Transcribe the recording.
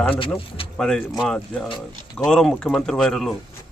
ల్యాండ్ను మరి మా గౌరవ ముఖ్యమంత్రి వర్యులు.